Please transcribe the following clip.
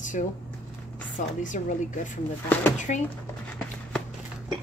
Too. So these are really good from the Dollar Tree.